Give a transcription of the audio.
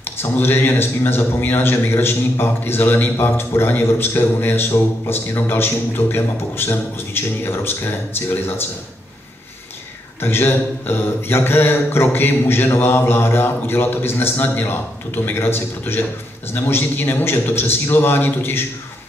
Samozřejmě nesmíme zapomínat, že migrační pakt i zelený pakt v podání Evropské unie jsou vlastně jenom dalším útokem a pokusem o zničení evropské civilizace. Takže jaké kroky může nová vláda udělat, aby znesnadnila tuto migraci, protože znemožnit ji nemůže. To přesídlování totiž